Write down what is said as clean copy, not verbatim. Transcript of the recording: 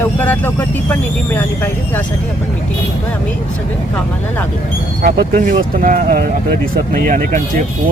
लवकरात लवकर ती पण निधी मिळाली पाहिजे, त्यासाठी आपण मिटिंग घेतोय. आम्ही सगळे कामाला लागलो. आपत्कालीन व्यवस्था आपल्याला दिसत नाही. अनेकांचे फोन.